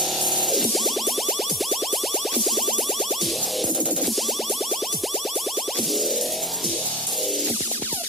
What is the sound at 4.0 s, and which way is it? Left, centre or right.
Music, centre.